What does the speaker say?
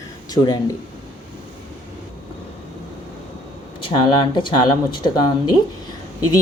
చూడండి, చాలా అంటే చాలా ముచ్చటగా ఉంది ఇది.